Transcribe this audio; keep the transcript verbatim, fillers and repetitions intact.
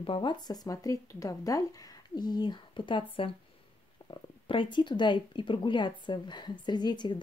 Любоваться, смотреть туда вдаль и пытаться пройти туда и, и прогуляться среди этих.